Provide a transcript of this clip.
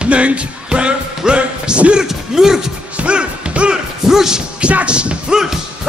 Nönk, Sirk, Mürk, Frusch, Klatsch, Frusch.